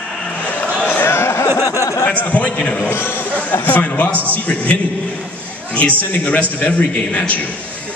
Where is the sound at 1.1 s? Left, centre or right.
Left.